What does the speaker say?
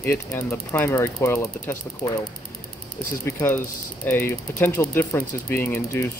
it and the primary coil of the Tesla coil. This is because a potential difference is being induced.